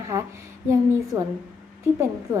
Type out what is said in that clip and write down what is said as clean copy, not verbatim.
นะคะ ยังมีส่วนที่เป็นส่วน